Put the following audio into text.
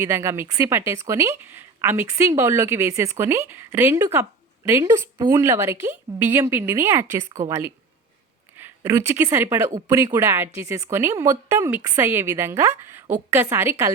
విధంగా మిక్సీ పట్టేసుకొని ఆ మిక్సింగ్ బౌల్లోకి వేసేసుకొని 2 స్పూన్ల వరకు బియ్యం పిండిని యాడ్ చేసుకోవాలి. రుచికి సరిపడ ఉప్పుని కూడా యాడ్ చేసేసుకొని మొత్తం మిక్స్ అయ్యే విధంగా ఒక్కసారి.